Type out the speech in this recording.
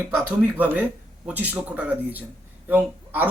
প্রাথমিকভাবে 25 লক্ষ টাকা দিয়েছেন এবং আরও।